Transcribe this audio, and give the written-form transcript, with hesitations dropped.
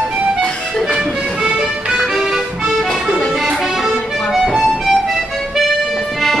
Like the President walked.